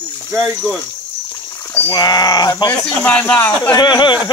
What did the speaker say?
Very good. Wow. I'm missing my mouth.